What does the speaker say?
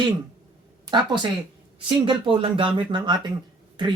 Tapos eh, single pole lang gamit ng ating